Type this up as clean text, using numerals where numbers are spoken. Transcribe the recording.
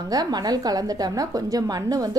மணல் கலந்துட்டோம்னா கொஞ்சம் மண் வந்து